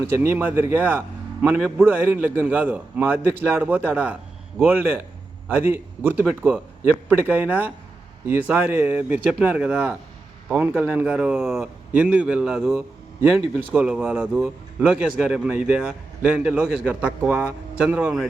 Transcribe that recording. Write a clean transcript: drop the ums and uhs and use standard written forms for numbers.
నీ మాదిరిగా మనం ఎప్పుడు ఐరన్ లెగ్గని కాదు, మా అధ్యక్షులు ఆడబోతే ఆడ గోల్డే, అది గుర్తుపెట్టుకో. ఎప్పటికైనా ఈసారి మీరు చెప్పినారు కదా పవన్ కళ్యాణ్ గారు ఎందుకు వెళ్ళదు, ఏంటి పిలుచుకోవాలి, లోకేష్ గారు ఏమన్నా ఇదే, లేదంటే లోకేష్ గారు తక్కువ, చంద్రబాబు నాయుడు.